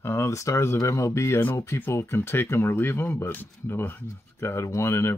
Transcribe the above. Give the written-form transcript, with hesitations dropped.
The stars of MLB, I know people can take them or leave them, but no, got one in